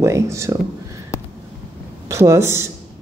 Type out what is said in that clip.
Way. So plus.